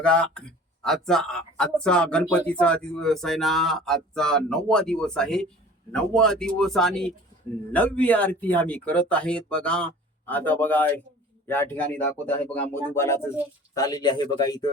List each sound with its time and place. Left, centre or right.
0.0 s speech: centre